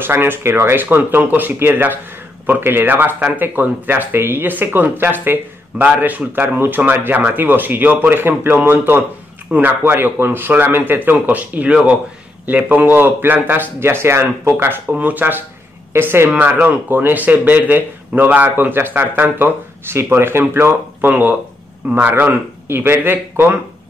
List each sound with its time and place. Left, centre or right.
0.0 s speech: right
14.9 s speech: right
16.3 s speech: right